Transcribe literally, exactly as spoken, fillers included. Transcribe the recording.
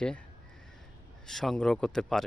সংগ্রহ করতে পারে।